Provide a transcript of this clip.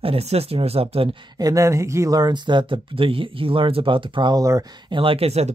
an assistant or something. And then he learns that he learns about the Prowler. And like I said, the